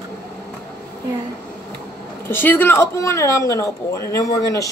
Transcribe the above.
Yeah. Cause she's gonna open one and I'm gonna open one, and then we're gonna